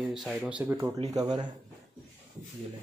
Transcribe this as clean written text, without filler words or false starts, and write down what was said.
साइडों से भी टोटली कवर है। ये लें।